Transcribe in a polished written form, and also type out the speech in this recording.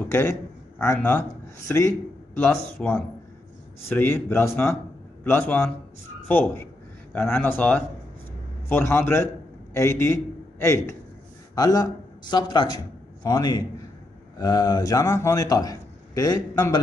Okay، عندنا 3 plus 1، 3 براسنا plus 1 4، يعني عندنا صار 488. هلا subtraction، هوني جمع هوني طرح. Okay.